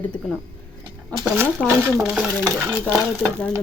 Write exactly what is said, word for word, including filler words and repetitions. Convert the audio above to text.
எடுத்துக்கணும். அப்புறமா காஞ்ச மிளகா ரெண்டு, நீங்கள் காரத்துக்கு தகுந்த.